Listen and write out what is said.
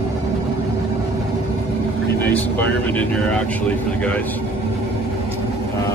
Pretty nice environment in here actually for the guys.